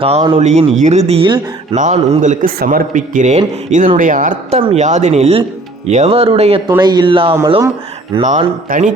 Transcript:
காணொளியின் இறுதியில் நான் உங்களுக்கு சமர்ப்பிக்கிறேன். இதனுடைய அர்த்தம் யாதெனில், எவருடைய துணை இல்லாமலும் நான் தனி.